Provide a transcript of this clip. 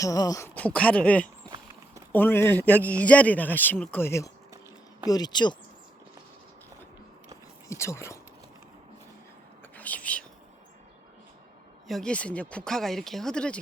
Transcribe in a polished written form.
저 국화를 오늘 여기 이 자리에다가 심을 거예요. 요리 쭉 이쪽으로 보십시오. 여기에서 이제 국화가 이렇게 흐드러지.